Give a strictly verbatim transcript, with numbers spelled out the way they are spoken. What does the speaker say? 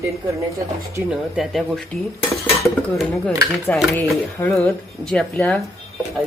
Maintain करण्याच्या दृष्टीनं त्या त्या गोष्टी करणं गरजेचं आहे. हळद जी आपल्या.